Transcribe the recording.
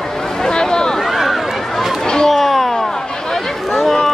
係喎。哇！哇！